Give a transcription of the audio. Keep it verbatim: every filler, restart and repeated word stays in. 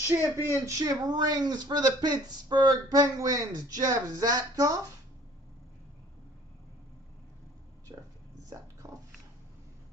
Championship rings for the Pittsburgh Penguins, Jeff Zatkoff. Jeff Zatkoff.